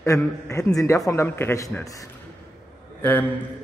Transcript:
Hätten Sie in der Form damit gerechnet?